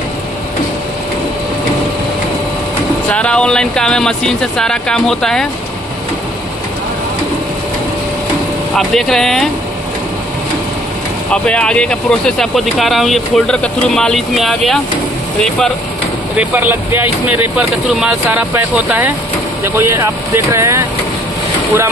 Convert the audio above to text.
सारा ऑनलाइन काम है, मशीन से सारा काम होता है। आप देख रहे हैं। अब आगे का प्रोसेस आपको दिखा रहा हूँ। ये फोल्डर के थ्रू माल इसमें आ गया, रेपर लग गया इसमें, रेपर के थ्रू माल सारा पैक होता है। देखो ये आप देख रहे हैं पूरा।